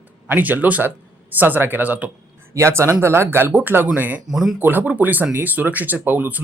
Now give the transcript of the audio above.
आणि जल्लोषात साजरा केला जातो. याच आनंदाला गालबोट लागू नये म्हणून कोल्हापूर पोलिसांनी सुरक्षेचे पाऊल उचलून.